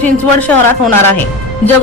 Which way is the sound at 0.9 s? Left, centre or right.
Left.